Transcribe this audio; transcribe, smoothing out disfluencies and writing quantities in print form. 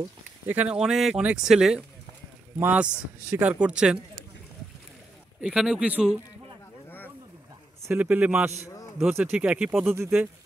এখানে অনেক অনেক ছেলে মাছ শিকার করছেন। এখানেও কিছু ছেলেপেলে মাছ ধরছে ঠিক একই পদ্ধতিতে।